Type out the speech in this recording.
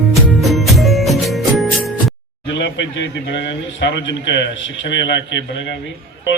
ಜಿಲ್ಲಾ ಪಂಚಾಯಿತಿ ಬೆಳಗಾವಿ, ಸಾರ್ವಜನಿಕ ಶಿಕ್ಷಣ ಇಲಾಖೆ ಬೆಳಗಾವಿ.